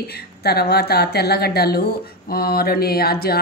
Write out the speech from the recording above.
తర్వాత తెల్లగడ్డలు రెండు.